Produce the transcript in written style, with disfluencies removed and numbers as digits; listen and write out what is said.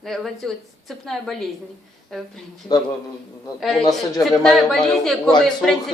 Ланцюг, цепная болезнь, в принципі. Да, бо у нас sędziowie mają łańcuch, коли, в принципі,